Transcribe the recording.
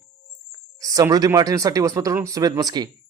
समृद्धी मराठीसाठी वसमतवरून सुमेध मस्के.